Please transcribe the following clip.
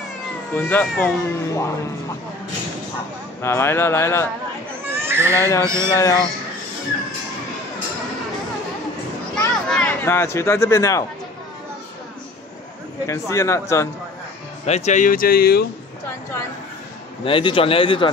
滚着，嘣！啊，来了来了，球来了球来了。那球在这边了，Can see 了，转，来加油加油！转转。来，一直转来一直转。